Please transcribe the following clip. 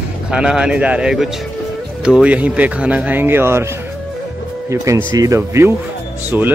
खाना खाने जा रहे हैं कुछ, तो यहीं पे खाना खाएंगे। और you can see the view Solan.